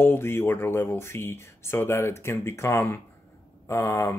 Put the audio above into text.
The order level fee so that it can become